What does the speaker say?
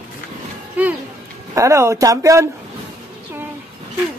Ano, champion?